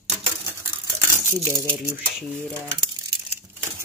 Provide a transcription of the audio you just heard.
Si deve riuscire.